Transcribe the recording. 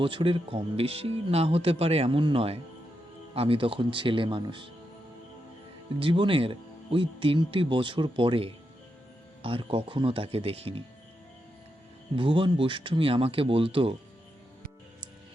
বছরের কম বেশি না হতে পারে এমন নয়। আমি তখন ছেলে মানুষ। জীবনের ওই 3টি বছর পরে আর কখনো তাকে দেখিনি। ভুবন বৈষ্ণবী আমাকে বলতো,